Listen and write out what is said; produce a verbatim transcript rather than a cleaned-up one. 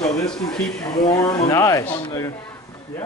So this can keep you warm. On Nice. On the, yeah.